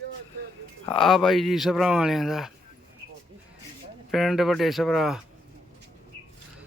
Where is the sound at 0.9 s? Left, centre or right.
Centre.